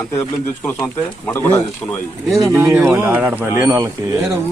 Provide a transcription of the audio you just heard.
అంతే డబ్బులు తెచ్చుకున్న సొంతే మడగొట్ట చేసుకున్నావు. మిగిలిన వాళ్ళు ఆడాడపై లేని వాళ్ళకి.